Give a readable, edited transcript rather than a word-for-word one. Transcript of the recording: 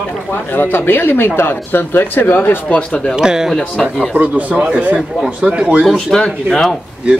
Ela está bem alimentada, tanto é que você vê a resposta dela, olha sadia. A produção é sempre constante ou constante, não.